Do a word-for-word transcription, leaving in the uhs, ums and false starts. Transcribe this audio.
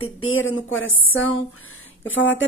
Batedeira no coração. Eu falo até.